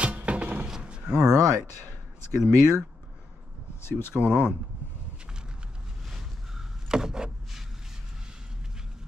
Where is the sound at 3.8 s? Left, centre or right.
Left.